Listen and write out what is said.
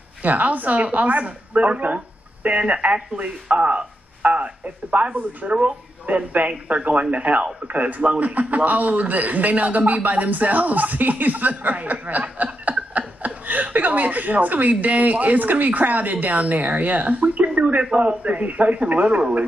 Yeah. Also, if the Bible is literal, then actually, if the Bible is literal, then banks are going to hell because loaning. Oh, they're not going to be by themselves either. Right. It's gonna be crowded down there. Yeah. We can do this all day. To be taken literally.